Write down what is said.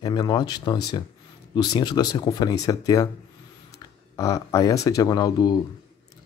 É a menor distância do centro da circunferência até a essa diagonal do